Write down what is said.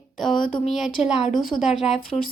तुम्ही याचे लाडूसुद्धा ड्रायफ्रूट्स.